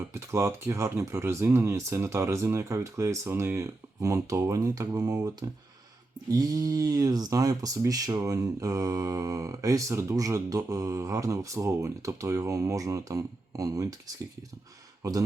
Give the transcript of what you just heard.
Підкладки гарні прорезинені. Це не та резина, яка відклеїться, вони вмонтовані, так би мовити. І знаю по собі, що Acer дуже гарне в обслуговуванні. Тобто його можна там, он, він такий, скільки там,